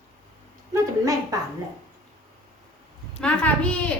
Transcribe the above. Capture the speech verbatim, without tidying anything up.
น่าจะเป็นแม่อีป่านแหละ มาค่ะพี่